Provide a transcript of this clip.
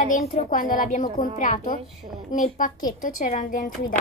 Dentro, quando l'abbiamo comprato, nel pacchetto c'erano dentro i